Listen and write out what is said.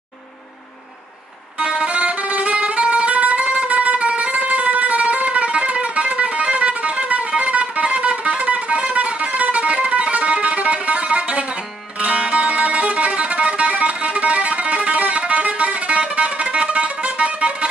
(no speech)